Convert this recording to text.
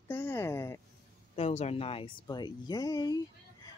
That. Those are nice, but yay.